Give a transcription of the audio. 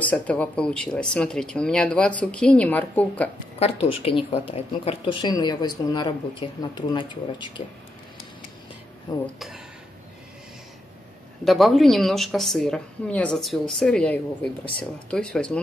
С этого получилось. Смотрите, у меня два цукини, морковка, картошки не хватает. Ну, картошину я возьму на работе, натру на терочке. Вот. Добавлю немножко сыра. У меня зацвел сыр, я его выбросила. То есть возьму